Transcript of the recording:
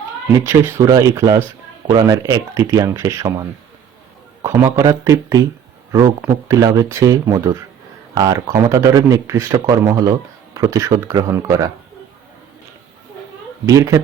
নিশ্চয় সূরা ইখলাস কোরআনের এক তৃতীয়াংশের সমান। ক্ষমা করার তৃপ্তি রোগ মুক্তি লাভের চেয়ে মধুর, আর ক্ষমতাধরের নিকৃষ্ট কর্ম হল প্রতিশোধ গ্রহণ করা। বিয়ের ক্ষেত্রে।